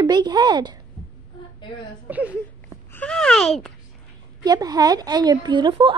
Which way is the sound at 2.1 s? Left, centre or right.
Centre.